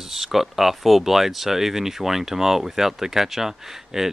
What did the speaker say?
It's got 4 blades, so even if you're wanting to mow it without the catcher, it